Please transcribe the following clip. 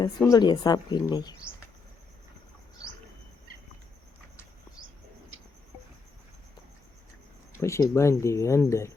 સુંદડીએ સાફ કરી નાખી. પછી બાંધી દેવી અંદર.